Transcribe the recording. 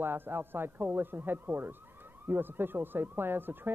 Blast outside coalition headquarters. U.S. officials say plans to